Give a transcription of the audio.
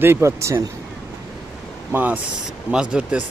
দেখতেই পাচ্ছেন মাছ মাছ ধরতেছে।